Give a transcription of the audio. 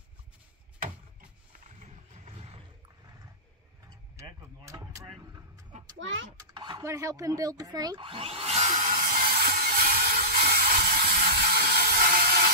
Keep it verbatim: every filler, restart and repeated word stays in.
Jacob, you wanna help me frame? What? Want to help him build the frame?